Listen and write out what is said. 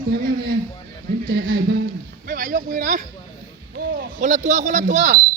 ตัวแล้วเนี่ยเห็นใจไอ้ายบ้าง ไม่ไหวยกมือนะ คนละตัวคนละตัว